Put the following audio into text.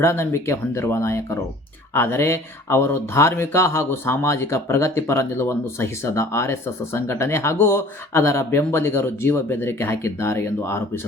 ನಂಬಿಕೆ ಹೊಂದಿರುವ ನಾಯಕರು. ಆದರೆ ಅವರು ಧಾರ್ಮಿಕ ಹಾಗೂ ಸಾಮಾಜಿಕ ಪ್ರಗತಿಪರ ನಿಲುವನ್ನು ಸಹಿಸದ RSS ಸಂಘಟನೆ ಹಾಗೂ ಅದರ ಬೆಂಬಲಿಗರು ಜೀವ ಬೆದರಿಕೆ ಹಾಕಿದ್ದಾರೆ ಎಂದು ಆರೋಪಿಸಿದರು.